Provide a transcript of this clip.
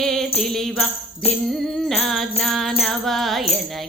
ತಿಳಿವ ಭಿನ್ನ ಜ್ಞಾನವಾಯನ.